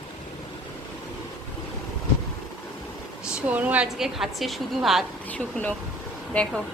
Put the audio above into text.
সোনু আজকে খাচ্ছে শুধু ভাত শুকনো, দেখো।